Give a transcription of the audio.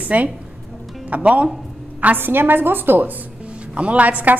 Hein? Tá bom? Assim é mais gostoso. Vamos lá descascar.